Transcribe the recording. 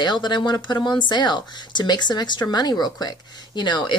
That I want to put them on sale to make some extra money real quick. You know, if